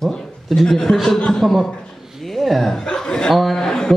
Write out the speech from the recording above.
What? Did you get pressured to come up? Yeah. Alright.